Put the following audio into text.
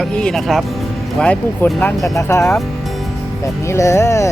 ก้าอี้นะครับ ไว้ผู้คนนั่งกันนะครับ แบบนี้เล